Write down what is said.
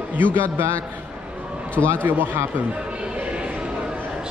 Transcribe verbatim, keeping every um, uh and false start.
You got back to Latvia, what happened?